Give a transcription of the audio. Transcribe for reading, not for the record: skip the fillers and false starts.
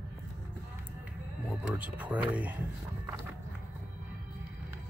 More Birds of Prey.